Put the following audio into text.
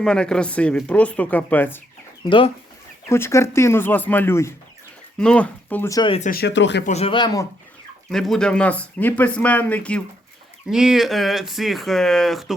В мене красиві, просто капець. Да? Хоч картину з вас малюй. Ну, виходить, ще трохи поживемо. Не буде в нас ні письменників, ні цих, хто.